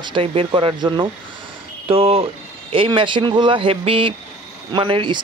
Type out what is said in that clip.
রসটাই বের করার জন্য। তো এই মেশিনগুলো হেভি মানের।